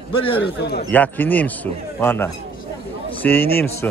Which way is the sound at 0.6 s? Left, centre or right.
Left.